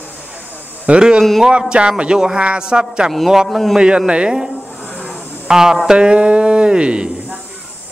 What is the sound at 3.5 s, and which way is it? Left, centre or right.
Speech, centre.